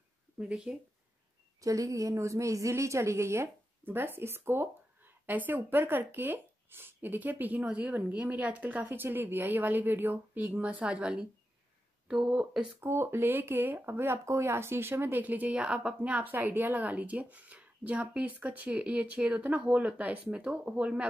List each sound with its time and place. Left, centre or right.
0.4 s speech: centre
1.6 s a woman's voice: right
3.8 s speech: right; by 11.2 s centre
12.3 s speech: centre
12.8 s speech: right